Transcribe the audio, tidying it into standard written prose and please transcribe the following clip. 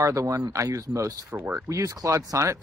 The one I use most for work. We use Claude Sonnet.